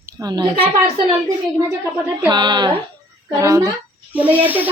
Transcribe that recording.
आणायचं. काय पार्सल आलं ते मेघनाच्या कपाटात ठेवायला लावलं. कारण ना तुला याच्या.